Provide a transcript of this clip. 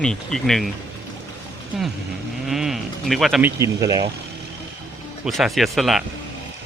นี่อีกหนึ่ง นึกว่าจะไม่กินซะแล้ว อุตส่าห์เสียสละ